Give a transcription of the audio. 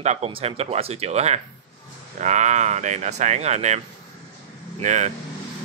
Ta cùng xem kết quả sửa chữa ha. Đó, đèn đã sáng rồi anh em nè.